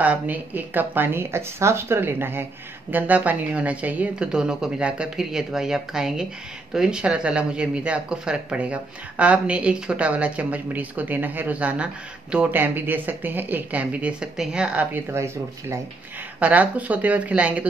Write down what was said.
आपने 1 कप पानी अच्छा साफ़ सुथरा लेना है, गंदा पानी नहीं होना चाहिए। तो दोनों को मिलाकर फिर ये दवाई आप खाएंगे तो इंशाअल्लाह ताला मुझे उम्मीद है आपको फ़र्क पड़ेगा। आपने एक छोटा वाला चम्मच मरीज़ को देना है रोज़ाना, 2 टाइम भी दे सकते हैं, 1 टाइम भी दे सकते हैं। आप ये दवाई ज़रूर खिलाएँ और रात को सोते वक्त खिलाएंगे तो।